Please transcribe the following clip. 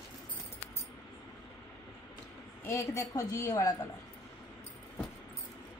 एक देखो जी ये वाला कलर।